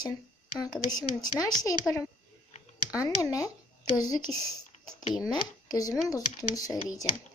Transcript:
Arkadaşımın için her şeyi yaparım. Anneme gözlük istediğimi, gözümün bozulduğunu söyleyeceğim.